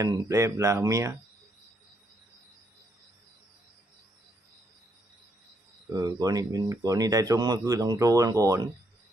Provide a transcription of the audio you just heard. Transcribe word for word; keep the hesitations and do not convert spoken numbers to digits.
นเปลบลาเมีย เออก่อนนี้เป็นก่อนนี้ได้สมก็คือต้องโทรกันก่อน